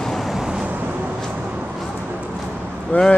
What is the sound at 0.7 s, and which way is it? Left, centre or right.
Vehicle, right.